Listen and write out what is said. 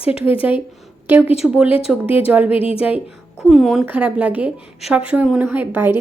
হয়ে যায়, কেউ কিছু বললে চোখ দিয়ে জল বেরিয়ে যায়, খুব মন খারাপ লাগে, সবসময় মনে হয় বাইরে।